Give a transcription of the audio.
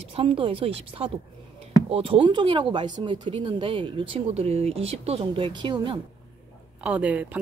23도에서 24도. 저온종이라고 말씀을 드리는데 이 친구들을 20도 정도에 키우면 아, 네.